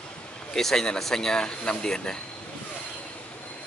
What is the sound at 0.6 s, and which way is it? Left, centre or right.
Speech, centre.